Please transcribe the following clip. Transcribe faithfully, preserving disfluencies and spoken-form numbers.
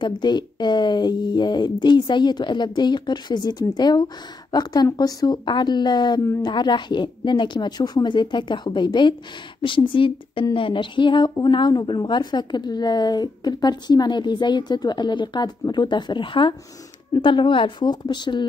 بدا آه بدا يزيت والا بدا يقر في الزيت نتاعو، وقتها نقصو على على الرحيان، لأن كيما تشوفوا مازالت هكا حبيبات. باش نزيد ان نرحيها ونعاونو بالمغرفه كل كل partie معناها اللي زيتت والا اللي قعدت ملوطه في الرحى نطلعوها الفوق باش.